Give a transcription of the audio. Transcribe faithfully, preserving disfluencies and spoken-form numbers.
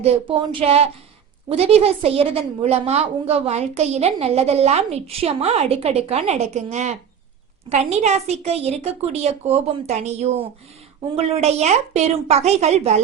போன்ற உதவிகள் செய்யறதன் மூலமா உங்க வாழ்க்கையில நல்லதெல்லாம் நிச்சயமா அடுக்கடுக்கா நடக்குங்க. கன்னிராசிக்கு இருக்கக்கூடிய கோபம் தணியும். உங்களுடைய பெரும் பகைகள் வல.